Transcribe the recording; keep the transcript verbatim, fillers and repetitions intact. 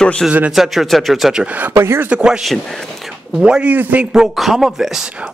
Resources and et cetera, et cetera, et cetera. But here's the question. What do you think will come of this?